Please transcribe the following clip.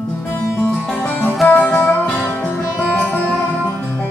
(no speech)